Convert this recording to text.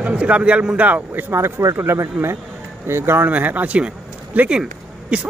रामदयाल मुंडा स्मारक football tournament में ground में है रांची में, लेकिन इस।